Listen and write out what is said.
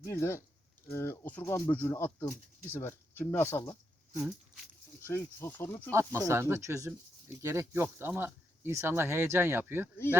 Bir de osurgan böcüğünü attığım bir sefer kimyasalla sorunu çözdük. Atmasan da çözüm gerek yoktu ama insanlar heyecan yapıyor. İyi.